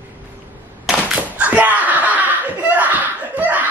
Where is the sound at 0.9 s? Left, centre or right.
Centre.